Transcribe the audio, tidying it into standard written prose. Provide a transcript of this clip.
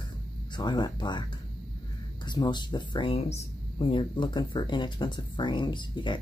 So I went black because most of the frames, when you're looking for inexpensive frames, you got